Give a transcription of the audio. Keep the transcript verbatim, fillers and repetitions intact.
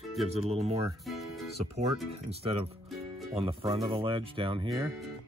Gives it a little more support instead of on the front of the ledge down here.